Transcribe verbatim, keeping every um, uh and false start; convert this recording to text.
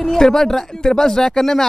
तेरे पास तेरे पास ड्रैग करने में।